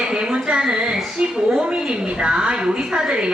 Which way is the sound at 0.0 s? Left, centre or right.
Centre.